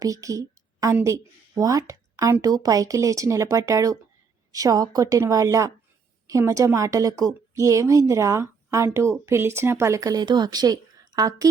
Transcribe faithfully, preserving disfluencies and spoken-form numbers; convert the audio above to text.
పీకి అంది. వాట్ అంటూ పైకి లేచి నిలబడ్డాడు షాక్ కొట్టిన వాళ్ళ హిమజ మాటలకు. ఏమైందిరా అంటూ పిలిచినా పలకలేదు అక్షయ్. అక్కి.